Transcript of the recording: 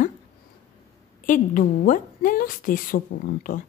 E 2 nello stesso punto.